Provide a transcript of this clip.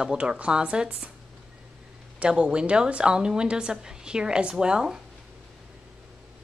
Double door closets, double windows, all new windows up here as well.